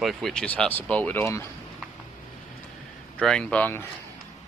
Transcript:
Both witches' hats are bolted on. Drain bung.